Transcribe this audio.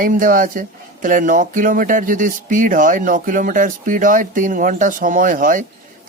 Time দেওয়া আছে। তাহলে 9 কিলোমিটার যদি স্পিড হয়, 9 কিলোমিটার স্পিড হয়, 3 ঘন্টা সময় হয়।